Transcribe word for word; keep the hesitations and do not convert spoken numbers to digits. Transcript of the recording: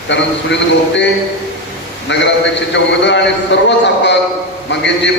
त्यानंतर सुनील गोपते नगराध्यक्षाचे उमेदवार आणि सर्वच आपण मंगेशजी.